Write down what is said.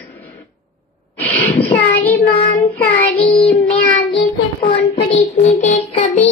Sorry mom, sorry, मैं आगे से फोन पर इतनी देर कभी।